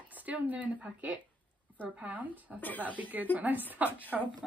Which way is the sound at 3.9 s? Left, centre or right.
Left.